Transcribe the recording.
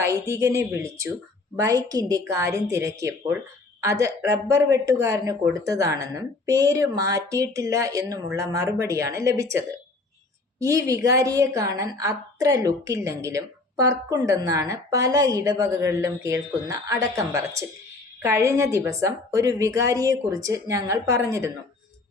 വൈദികനെ വിളിച്ചു ബൈക്കിന്റെ കാര്യം തിരക്കിയപ്പോൾ അത് റബ്ബർ വെട്ടുകാരന് കൊടുത്തതാണെന്നും പേര് മാറ്റിയിട്ടില്ല എന്നുമുള്ള മറുപടിയാണ് ലഭിച്ചത്. ഈ വികാരിയെ കാണാൻ അത്ര ലുക്കില്ലെങ്കിലും പർക്കുണ്ടെന്നാണ് പല ഇടവകകളിലും കേൾക്കുന്ന അടക്കം പറച്ചിൽ. കഴിഞ്ഞ ദിവസം ഒരു വികാരിയെക്കുറിച്ച് ഞങ്ങൾ പറഞ്ഞിരുന്നു.